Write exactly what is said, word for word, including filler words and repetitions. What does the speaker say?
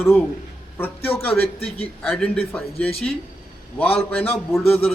ప్రతి ఒక్క వ్యక్తికి ఐడెంటిఫై చేసి వాళ్ళపైన బుల్డోజర్.